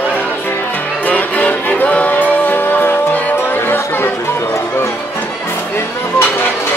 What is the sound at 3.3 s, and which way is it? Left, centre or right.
Music, left.